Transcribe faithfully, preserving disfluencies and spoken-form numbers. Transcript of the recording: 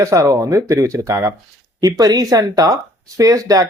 ISRO வந்து தெரிவிச்சிருக்காங்க. இப்போ ரீசெண்டாக ஸ்பேஸ்.